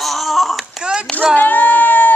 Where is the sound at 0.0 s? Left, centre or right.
Centre.